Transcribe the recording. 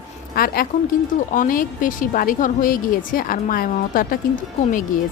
আর এখন কিন্তু অনেক বেশি বাড়িঘর হয়ে গিয়েছে আর মায়া মমতাটা কিন্তু কমে গিয়েছে।